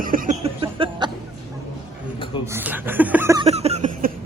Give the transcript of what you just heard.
Ghost.